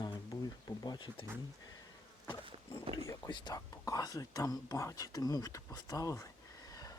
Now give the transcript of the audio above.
Буде побачити, ні. Так, ну, то якось так показують. Там, бачите, муфту поставили.